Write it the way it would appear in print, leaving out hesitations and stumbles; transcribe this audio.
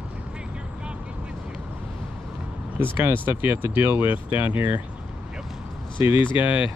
This kind of stuff you have to deal with down here. Yep. See these guys,